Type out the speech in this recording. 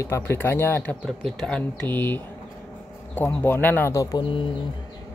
Pabrikannya ada perbedaan di komponen ataupun.